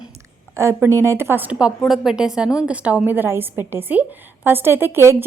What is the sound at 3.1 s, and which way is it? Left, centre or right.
A woman's voice, right.